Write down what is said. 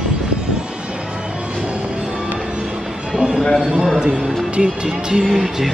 Do, do, do, do, do.